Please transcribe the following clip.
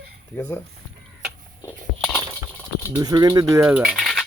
ঠিক আছে। 200 কিন্তু 2000।